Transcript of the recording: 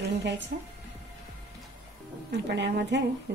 घ्यायचं. आपण यामध्ये.